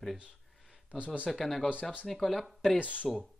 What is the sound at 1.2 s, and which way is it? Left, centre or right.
Speech, centre.